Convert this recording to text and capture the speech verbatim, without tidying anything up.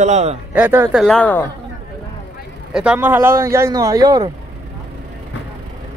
Lado. Este es este lado. Estamos al lado ya en Nueva York.